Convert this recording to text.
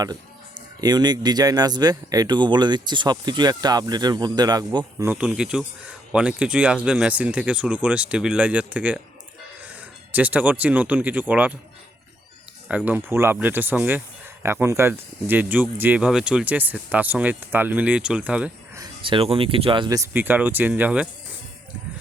আর unique design আসবে, এইটুকু বলে দিচ্ছি। সব কিছু একটা আপডেটের মধ্যে রাখবো, নতুন কিছু অনেক কিছুই আসবে, মেশিন থেকে শুরু করে স্টেবিলাইজার থেকে। চেষ্টা করছি নতুন কিছু করার, একদম ফুল আপডেটের সঙ্গে। এখনকার যে যুগ যেভাবে চলছে তার সঙ্গে তাল মিলিয়ে চলতে হবে, সেরকমই কিছু আসবে। স্পিকারও চেঞ্জ হবে।